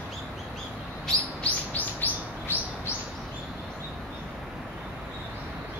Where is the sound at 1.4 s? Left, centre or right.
Left.